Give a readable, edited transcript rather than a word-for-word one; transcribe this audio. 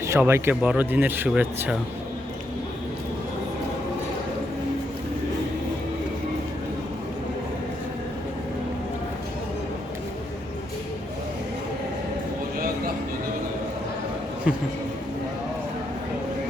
সবাইকে বড়দিনের শুভেচ্ছা।